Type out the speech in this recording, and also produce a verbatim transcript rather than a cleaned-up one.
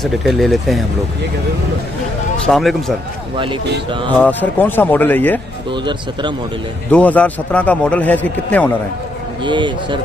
से डिटेल ले लेते हैं हम लोग। अस्सलाम वालेकुम सर। वालेकुम सलाम। सर कौन सा मॉडल है ये? दो हज़ार सत्रह मॉडल है। दो हज़ार सत्रह का मॉडल है। इसके कितने ओनर हैं? ये सर?